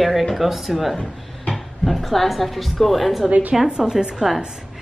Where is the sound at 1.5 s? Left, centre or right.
Centre.